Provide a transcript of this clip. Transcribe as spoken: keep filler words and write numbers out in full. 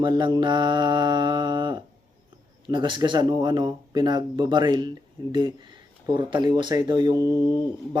Man lang na nagasgasan o ano, pinagbabaril, hindi, puro taliwasay daw yung.